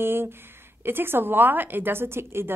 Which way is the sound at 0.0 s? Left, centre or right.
Right.